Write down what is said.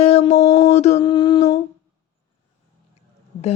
മോതുന്നു.